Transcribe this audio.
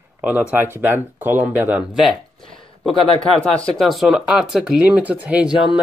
Ona takiben Kolombiya'dan ve bu kadar kartı açtıktan sonra artık limited heyecanına.